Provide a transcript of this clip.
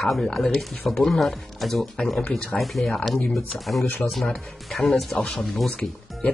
Kabel alle richtig verbunden hat, also einen MP3-Player an die Mütze angeschlossen hat, kann es auch schon losgehen.